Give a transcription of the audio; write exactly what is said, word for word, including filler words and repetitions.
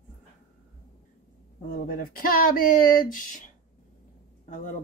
A little bit of cabbage, a little